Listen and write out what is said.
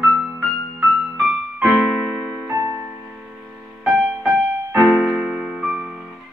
(no speech)